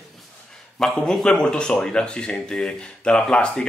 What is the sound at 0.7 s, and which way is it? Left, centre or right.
A man's voice, centre.